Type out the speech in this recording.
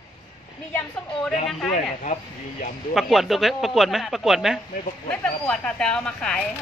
มียำส้มโอด้วยนะคะ ยำด้วย เนี่ย นะครับมียำด้วย ประกวดด้วยประกวดไหมประกวดไหม ไม่ประกวด ไม่ประกวดค่ะแต่เอามาขาย